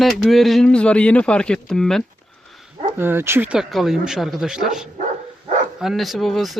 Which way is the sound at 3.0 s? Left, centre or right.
Right.